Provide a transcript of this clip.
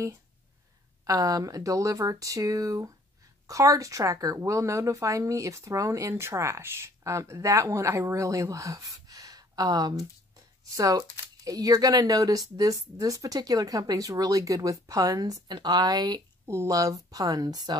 Deliver to. CardTracker will notify me if thrown in trash. That one I really love. So you're going to notice this particular company is really good with puns, and I love puns. So